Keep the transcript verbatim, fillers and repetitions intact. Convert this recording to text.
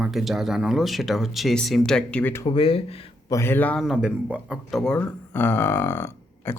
আমাকে যা জানালো সেটা হচ্ছে এই সিমটা অ্যাক্টিভেট হবে পহেলা নভেম্বর অক্টোবর।